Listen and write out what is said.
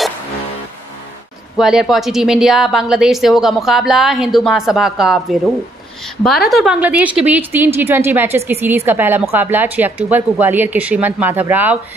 ग्वालियर पहुंची team India, Bangladesh से होगा मुकाबला, हिंदू महासभा का विरोध। भारत और बांग्लादेश के बीच 3 T20 matches की सीरीज का पहला मुकाबला 6 अक्टूबर को ग्वालियर के श्रीमंत माधवराव।